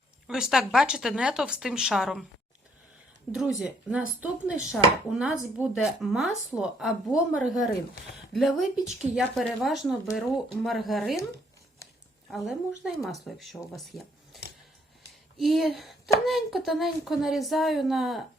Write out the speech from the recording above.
Ось так, бачите, не товстим шаром. Друзі, наступний шар у нас буде масло або маргарин. Для випічки я переважно беру маргарин, але можна і масло, якщо у вас є. І тоненько-тоненько нарізаю на